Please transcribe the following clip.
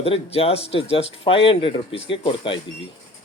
ಆದರೆ ಜಸ್ಟ್ 500 ರುಪೀಸ್ಗೆ ಕೊಡ್ತಾ ಇದ್ದೀವಿ.